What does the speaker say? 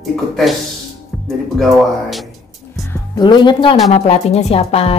Ikut tes jadi pegawai. Dulu inget nggak nama pelatihnya siapa?